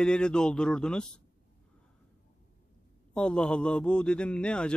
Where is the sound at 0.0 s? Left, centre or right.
Centre.